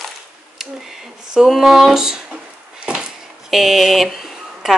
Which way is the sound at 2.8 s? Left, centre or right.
Centre.